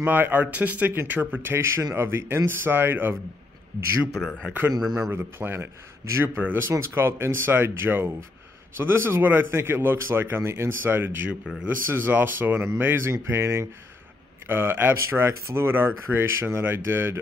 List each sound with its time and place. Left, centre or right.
0.0 s a man's voice: right
4.1 s speech: centre
5.1 s a man's voice: right